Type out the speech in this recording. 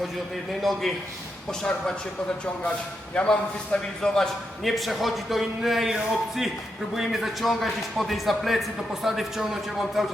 Do tej jednej nogi, poszarpać się, pozaciągać. Ja mam wystabilizować, nie przechodzi do innej opcji, próbujemy zaciągać, gdzieś podejść za plecy, do posady wciągnąć, ja mam cały czas.